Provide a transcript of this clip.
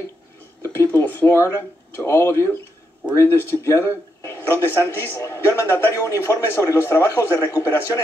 The people of Florida, to all of you, we're in this together. Ron DeSantis dio al mandatario un informe sobre los trabajos de recuperación.